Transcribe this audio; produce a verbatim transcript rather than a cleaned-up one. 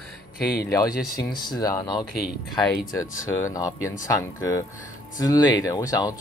可以聊一些心事啊，然后可以开着车，然后边唱歌之类的。我想要。